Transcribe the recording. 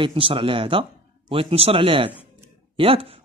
غيتنشر على هذا وغيتنشر على هذا، ياك؟